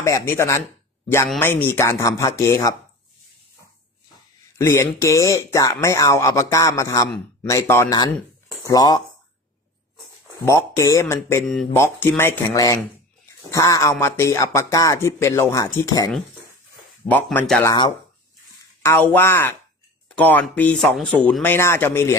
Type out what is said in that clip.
แบบนี้ตอนนั้นยังไม่มีการทำพระเก๊ครับ เหรียญเก๊จะไม่เอาอัลปาก้ามาทำในตอนนั้นเพราะ บล็อกเก๊มันเป็นบล็อกที่ไม่แข็งแรง ถ้าเอามาตีอัลปาก้าที่เป็นโลหะที่แข็ง บล็อกมันจะร้าว เอาว่า ก่อนปี20ไม่น่าจะมีเหรียญ